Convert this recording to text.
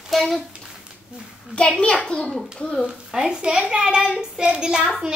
Can you get me a clue? Clue. I said that I said the last name.